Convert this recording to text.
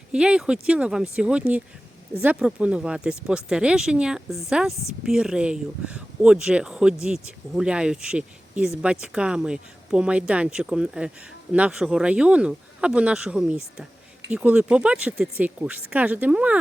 Я й хотіла вам сьогодні запропонувати спостереження за спірею. Отже, ходіть, гуляючи із батьками по майданчикам нашого району або нашого міста. І коли побачите цей кущ, скажете: